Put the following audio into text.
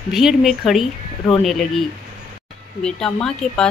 भीड़ में खड़ी रोने लगी। बेटा माँ के पास।